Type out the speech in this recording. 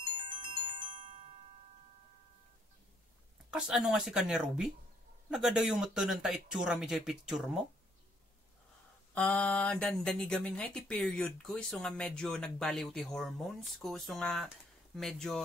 Kasano nga sika ni Ruby? Nagadayo met ta itsura mi jay picture mo? Dandani gamin nga iti period ko, isu nga medyo nagbaliw ti hormones ko, isu nga medyo.